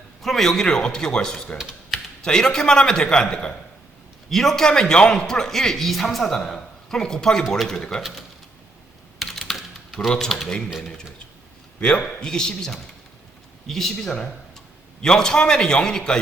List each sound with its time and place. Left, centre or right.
0.2 s a man's voice: centre
4.3 s a man's voice: centre
9.1 s typing: centre
10.1 s a man's voice: centre
11.8 s a man's voice: left